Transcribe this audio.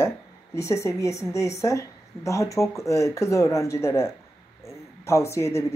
Lise seviyesinde ise daha çok kız öğrencilere tavsiye edebileceğim.